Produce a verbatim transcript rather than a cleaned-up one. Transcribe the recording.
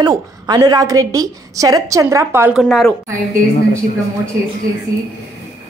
అనురాగ్ రెడ్డి, శరత్ చంద్ర పాల్గొన్నారు. Five days నుంచి promote చేసి చేసి.